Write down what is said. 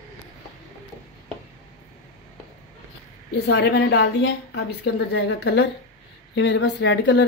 ये सारे मैंने डाल दिए हैं। अब इसके अंदर जाएगा कलर। ये मेरे पास रेड कलर।